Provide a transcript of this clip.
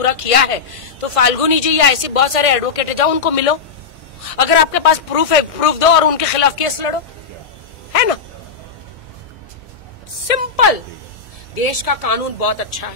पूरा किया है तो फाल्गुनी जी या ऐसे बहुत सारे एडवोकेट है, जाओ उनको मिलो। अगर आपके पास प्रूफ है, प्रूफ दो और उनके खिलाफ केस लड़ो, है ना? सिंपल। देश का कानून बहुत अच्छा है।